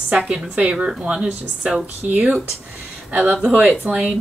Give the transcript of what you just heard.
Second favorite one. Is just so cute. I love the Hoyets Lane.